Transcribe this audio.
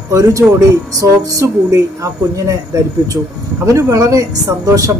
ഒരു ജോഡി സോക്സ് കൂടി ആ കുഞ്ഞിനെ ധരിപ്പിച്ചു. അവന് വളരെ സന്തോഷം.